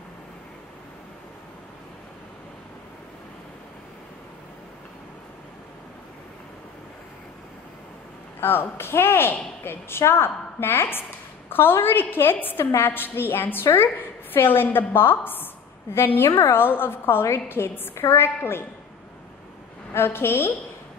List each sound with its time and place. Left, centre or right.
8.4 s a woman's voice: left
17.9 s a woman's voice: left
19.9 s a woman's voice: left